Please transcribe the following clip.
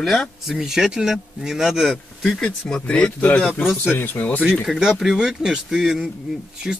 Руля замечательно, не надо тыкать, смотреть туда. Ну, это, да, это плюс по Просто сравнению с моей ласточкой. Когда привыкнешь, ты чисто.